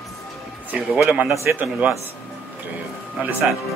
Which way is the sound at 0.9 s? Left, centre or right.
Centre.